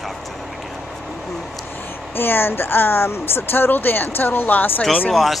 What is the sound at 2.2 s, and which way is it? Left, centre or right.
Speech, left.